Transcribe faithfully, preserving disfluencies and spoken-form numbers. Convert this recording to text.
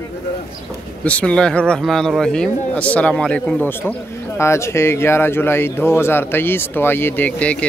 बिस्मिल्लाहिर्रहमानिर्रहीम। अस्सलाम वालेकुम दोस्तों, आज है ग्यारह जुलाई दो हज़ार तेईस। तो आइए देखते हैं कि।